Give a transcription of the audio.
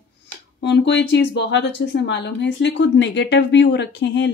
उनको ये चीज़ बहुत अच्छे से मालूम है, इसलिए खुद नेगेटिव भी हो रखे हैं।